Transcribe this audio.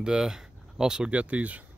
Also get these